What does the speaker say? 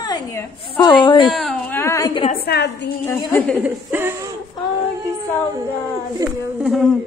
Foi. Não, ai, engraçadinha. Ai, que saudade, meu Deus.